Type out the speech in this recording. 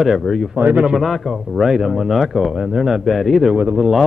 Whatever you find. Or even a Monaco. Right, a Monaco, and they're not bad either with a little